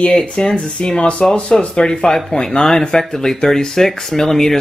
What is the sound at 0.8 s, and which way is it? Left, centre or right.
Speech, left.